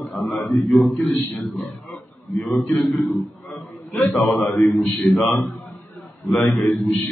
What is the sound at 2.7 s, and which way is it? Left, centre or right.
Speech, centre.